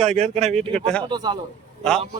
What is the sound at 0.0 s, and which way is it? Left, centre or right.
A man's voice, right.